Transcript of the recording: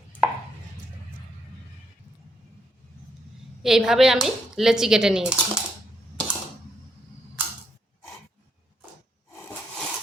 এইভাবে আমি লেচি কেটে নিয়েছি।